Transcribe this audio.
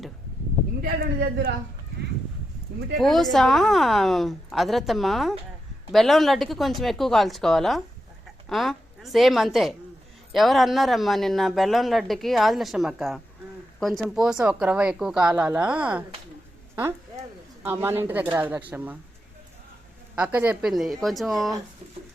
పూస అదరత్తమ్మ, బెల్లం లడ్డుకి కొంచెం ఎక్కువ కాల్చుకోవాలా? సేమ్ అంతే. ఎవరు అన్నారమ్మా నిన్న బెల్లం లడ్డుకి ఆదిలక్ష్మక్క కొంచెం పూస ఒక్క రవ్వ ఎక్కువ కాలాలా? మన ఇంటి దగ్గర ఆదిలక్ష్మమ్మ అక్క చెప్పింది కొంచెం.